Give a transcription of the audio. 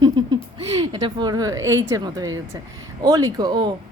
এটা 4 এইচের মতো হয়ে গেছে। ও লিখো, ও।